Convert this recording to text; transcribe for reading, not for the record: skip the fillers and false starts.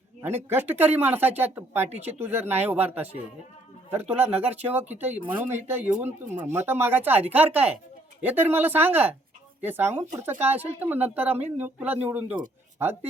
आणि कष्टकरी माणसाच्या पाठीशी तू जर नाही उभारत असेल तर तुला नगरसेवक इथे म्हणून इथं येऊन तू मतं मागायचा अधिकार काय, हे तरी मला सांगा. ते सांगून पुढचं काय असेल तर मग नंतर आम्ही तुला निवडून देऊ. फक्त.